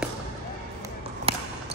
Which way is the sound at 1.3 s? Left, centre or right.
Centre.